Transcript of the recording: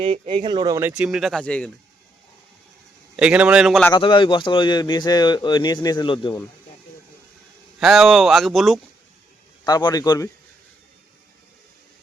এইখানে লোড হবে, মানে এই চিমনিটা কাছে এইখানে, এইখানে মানে এরকম লাগাতে হবে। ওই বস্তাগুলো ওই যে নিয়ে এসে, নিয়ে এসে লোড দেবো না। হ্যাঁ, ও আগে বলুক, তারপর ই করবি।